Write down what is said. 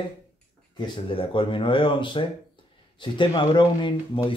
Que es el de la Colt 1911. Sistema Browning modificado.